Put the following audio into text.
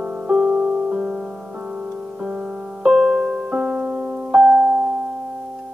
(no speech)